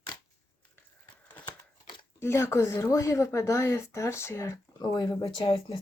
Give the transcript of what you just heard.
Для козерогів випадає старший. Ой, вибачаюсь, не.